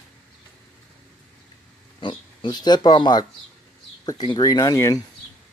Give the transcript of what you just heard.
Don't step on my freaking green onion.